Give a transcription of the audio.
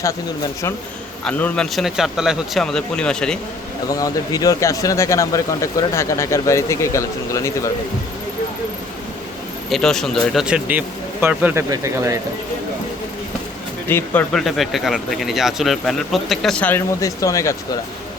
সাথী নূর mansion. আর নূর ম্যানশনের চারতলায় হচ্ছে আমাদের পূর্ণিমা শাড়ি। এবং আমাদের ভিডিওর ক্যাপশনে থাকা নাম্বারে কন্ট্যাক্ট করে ঢাকার বাইরে থেকে এই কালেকশনগুলো নিতে পারবেন। এটাও সুন্দর, এটা হচ্ছে ডিপ পার্পল টাইপের একটা কালার। এটা ডিপ পার্পল টাইপের একটা কালার। দেখেন এই যে আঁচলের প্যানেল, প্রত্যেকটা শাড়ির মধ্যে স্টোনে কাজ করা।